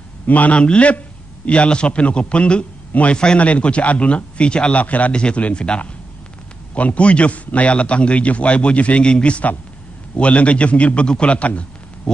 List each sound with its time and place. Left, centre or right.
0.3 s a man's voice: left